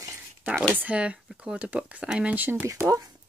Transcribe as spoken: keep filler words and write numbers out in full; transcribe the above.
That was her recorder book that I mentioned before.